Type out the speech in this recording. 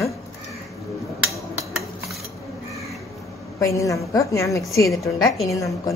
അപ്പോൾ ഇനി നമുക്ക് ഞാൻ മിക്സ് ചെയ്തിട്ടുണ്ട്. ഇനി നമുക്കൊന്ന്